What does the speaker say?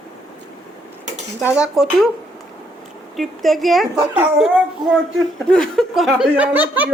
দাদা কচু টিপতে গিয়ে কচু। ও কচু। আমি কি।